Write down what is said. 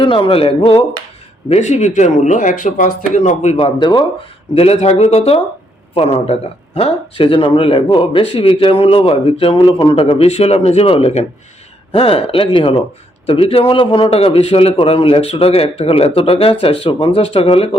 জন্য আমরা লিখবো বেশি বিক্রয় মূল্য 105 থেকে 90 বাদ দেবো, দিলে থাকবে কত? 15 টাকা। হ্যাঁ, সেজন্য আমরা লিখবো বেশি বিক্রয় মূল্য বা বিক্রয় মূল্য 15 টাকা বেশি হলে আপনি যেভাবে লেখেন, হ্যাঁ, লেখলেই হলো। তো বিক্রয় মূল্য 15 টাকা বেশি হলে ক্রয় মূল্য 100 টাকা, 1 টাকা হলে এত টাকা, 450 টাকা হলে।